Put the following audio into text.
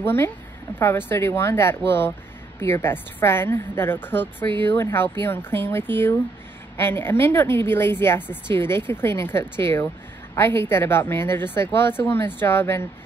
Woman in Proverbs 31 that will be your best friend, that'll cook for you and help you and clean with you. And men don't need to be lazy asses too. They could clean and cook too. I hate that about men. They're just like, well, it's a woman's job and